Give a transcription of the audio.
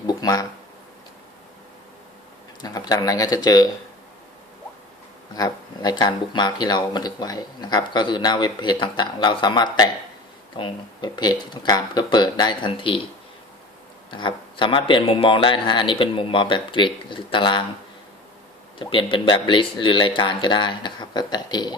Bookmark นะครับ จากนั้นก็จะเจอ นะครับรายการ bookmark ที่เราบันทึกไว้นะครับ ก็คือหน้าเว็บเพจต่างๆ เราสามารถแตะตรงเว็บเพจที่ต้องการเพื่อเปิดได้ทันที นะครับ สามารถเปลี่ยนมุมมองได้นะฮะ อันนี้เป็นมุมมองแบบ grid หรือตาราง จะเปลี่ยนเป็นแบบ list หรือรายการก็ได้นะครับ ก็แตะที่